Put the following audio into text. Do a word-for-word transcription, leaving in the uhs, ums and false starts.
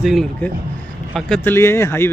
இருக்குது. பக்கத்துலேயே ஹைவே.